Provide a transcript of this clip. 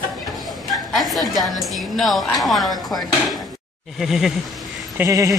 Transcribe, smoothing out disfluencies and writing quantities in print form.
I'm so done with you. No, I don't want to record no more.